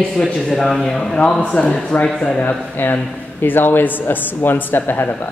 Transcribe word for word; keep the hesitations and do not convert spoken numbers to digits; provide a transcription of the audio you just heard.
He switches it on you, and all of a sudden it's right side up, and he's always a, one step ahead of us.